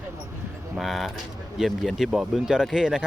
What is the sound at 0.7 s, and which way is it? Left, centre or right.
Speech, centre.